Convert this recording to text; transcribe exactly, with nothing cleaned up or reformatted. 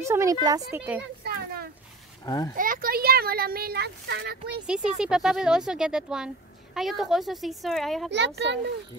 So many plastic eh. Melanzana. Ah? Raccogliamo la melanzana questa. See, see, see, Papa will also get that one. Ah, you took also scissor. I have La also. Prendo.